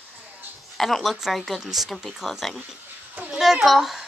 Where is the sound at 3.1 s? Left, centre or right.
Right.